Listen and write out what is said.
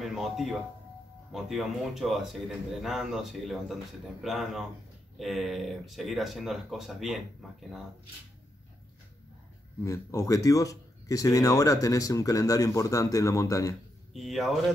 Motiva mucho a seguir entrenando, a seguir levantándose temprano, seguir haciendo las cosas bien, más que nada. Bien. ¿Objetivos? ¿Qué se viene ahora? Tenés un calendario importante en la montaña. Y ahora